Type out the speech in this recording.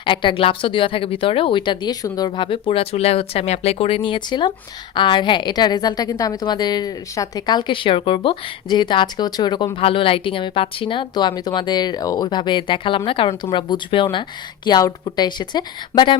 একটা গ্লাভসও দেওয়া থাকে ভিতরে, ওইটা দিয়ে সুন্দরভাবে পুরা চুলায় হচ্ছে আমি অ্যাপ্লাই করে নিয়েছিলাম। আর হ্যাঁ, এটা রেজাল্টটা কিন্তু আমি তোমাদের সাথে কালকে শেয়ার করব, যেহেতু আজকে হচ্ছে ওইরকম ভালো লাইটিং আমি পাচ্ছি না, তো আমি তোমাদের ওইভাবে দেখালাম না, কারণ তোমরা বুঝবেও না কি আউটপুটটা এসেছে। বাট আমি